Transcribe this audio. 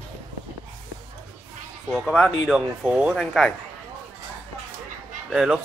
Của các bác đi đường phố Thanh Cảnh. Đây là lốp.